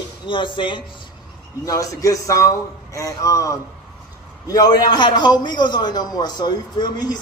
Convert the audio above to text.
You know what I'm saying? You know, it's a good song, and you know, they don't have the whole Migos on it no more. So you feel me? He's